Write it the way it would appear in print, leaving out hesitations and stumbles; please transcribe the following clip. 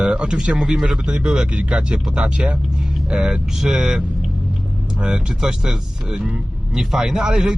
Oczywiście mówimy, żeby to nie były jakieś gacie potacie, czy coś, co jest niefajne, ale jeżeli